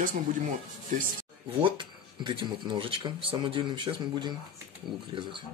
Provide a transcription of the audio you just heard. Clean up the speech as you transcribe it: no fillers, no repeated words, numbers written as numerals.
Сейчас мы будем вот тестить. Вот этим вот ножичком самодельным. Сейчас мы будем лук резать.